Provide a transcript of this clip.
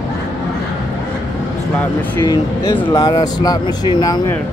Slot machine. There's a lot of slot machine down there.